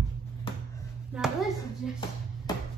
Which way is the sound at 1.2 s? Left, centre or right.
Centre.